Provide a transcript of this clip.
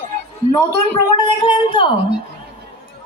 নতুন প্রোমোটা দেখলেন তো?